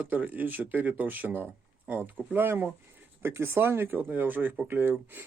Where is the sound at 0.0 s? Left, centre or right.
Right.